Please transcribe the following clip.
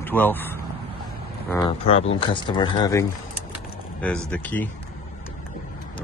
12. Problem customer having is the key.